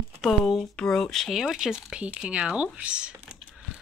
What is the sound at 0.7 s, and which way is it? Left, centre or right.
Speech, centre.